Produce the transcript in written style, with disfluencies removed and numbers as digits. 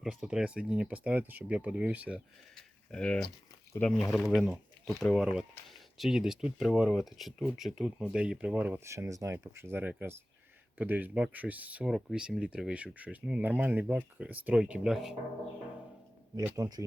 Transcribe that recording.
Просто треба сидіння поставити, щоб я подивився, куди мені горловину ту приварювати. Чи її десь тут приварювати, чи тут, чи тут, ну де її приварювати, ще не знаю, поки що зараз якраз подивлюсь, бак щось 48 літрів вийшов щось. Ну, нормальний бак з тройки бляхи. Я тоншу.